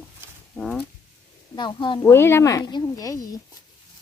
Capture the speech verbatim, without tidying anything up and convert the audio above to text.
Đó. Đâu hơn quý lắm à. Chứ không dễ gì.